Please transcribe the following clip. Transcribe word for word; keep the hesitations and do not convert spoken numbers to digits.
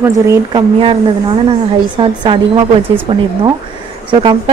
கொஞ்சம் ரேட் கம்மியாக இருந்ததுனால நாங்கள் ஹைசாட்ஸ் அதிகமாக பர்ச்சேஸ் பண்ணியிருந்தோம். So compare.